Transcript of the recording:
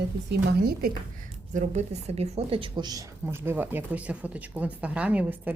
Знайти свій магнітик, зробити собі фоточку ж, можливо, якусь фоточку в інстаграмі виставлю.